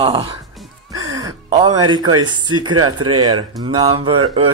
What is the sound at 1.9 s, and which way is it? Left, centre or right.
Speech, centre.